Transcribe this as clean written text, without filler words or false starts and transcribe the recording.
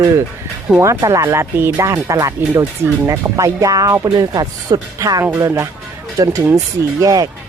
หัวตลาดลาตีด้านตลาดอินโดจีนนะก็ไปยาวไปเลยค่ะ สุดทางเลยนะจนถึงสี่แยก